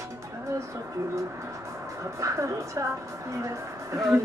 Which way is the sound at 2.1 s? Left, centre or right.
Right.